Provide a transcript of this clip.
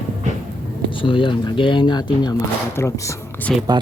So yan, gagayahin natin yan mga katrops. Kasi para